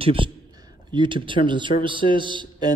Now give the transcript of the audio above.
YouTube terms and services.